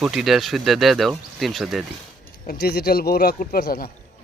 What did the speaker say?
কুটিটার সুদ্ধা দিয়ে দাও, 300 দিয়ে দিই। ডিজিটাল বউরা কুট পারছে না।